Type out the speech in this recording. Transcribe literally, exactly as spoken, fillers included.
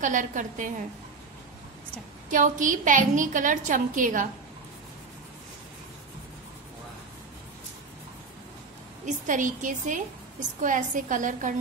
Colour करते हैं क्योंकि बैंगनी कलर चमकेगा। इस तरीके से इसको ऐसे कलर करना।